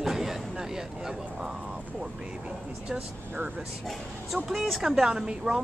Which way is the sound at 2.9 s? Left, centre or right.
Right.